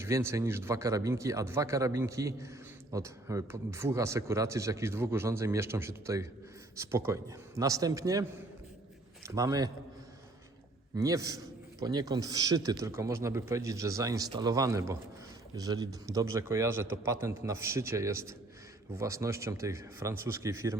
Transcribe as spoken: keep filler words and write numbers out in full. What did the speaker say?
Więcej niż dwa karabinki, a dwa karabinki od dwóch asekuracji czy jakichś dwóch urządzeń mieszczą się tutaj spokojnie. Następnie mamy nie w, poniekąd wszyty, tylko można by powiedzieć, że zainstalowany, bo jeżeli dobrze kojarzę, to patent na wszycie jest własnością tej francuskiej firmy.